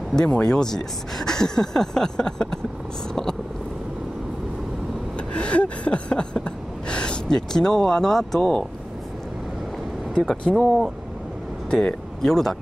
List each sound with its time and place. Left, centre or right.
0.1 s speech: centre
5.3 s a sound: centre
8.4 s speech: centre
10.5 s speech: centre